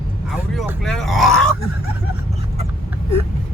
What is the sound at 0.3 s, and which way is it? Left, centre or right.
Grunt, centre.